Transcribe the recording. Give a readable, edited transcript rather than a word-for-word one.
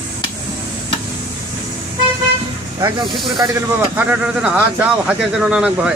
একদম ঠিক করে কাটি দেন বাবা, কাটাটার জন্য হাত দাও, হাতের জন্য নানান হয়।